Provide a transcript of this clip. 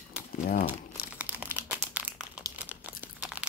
Yeah.